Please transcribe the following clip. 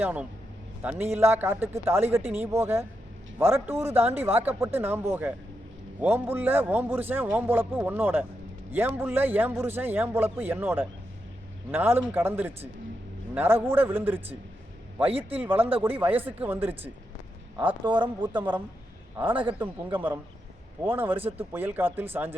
ஆனோம். தண்ணி இல்லா காட்டுக்கு தாலி கட்டி நீ போக, வரட்டூரு தாண்டி வாக்கப்பட்டு நாம் போக. ஓம்புள்ள ஓம்புருஷன் ஓம்பொழப்பு உன்னோட, ஏம்புள்ள ஏன் புருஷன் ஏன் பொழப்பு என்னோட. நாளும் கடந்துருச்சு, நரகூட விழுந்துருச்சு, வயிற்றில் வளர்ந்த கொடி வயசுக்கு வந்துருச்சு. ஆத்தோரம் பூத்த மரம் ஆனகட்டும் புங்க மரம், போன வருஷத்து புயல் காத்தில் சாஞ்சு.